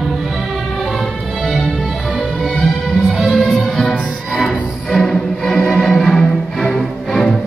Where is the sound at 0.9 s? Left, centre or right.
Centre.